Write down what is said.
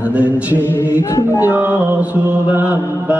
나는 지금 여수 밤.